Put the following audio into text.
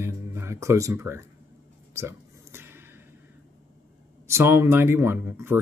And close in prayer. So, Psalm 91,